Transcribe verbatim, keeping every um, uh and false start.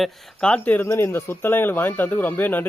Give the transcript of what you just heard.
காத்து இருந்து இந்த சொத்தெல்லாம் எங்களுக்கு வாங்கி தந்ததுக்கு ரொம்பவே நன்றி.